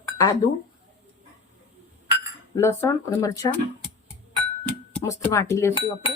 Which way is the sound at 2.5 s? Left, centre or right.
Centre.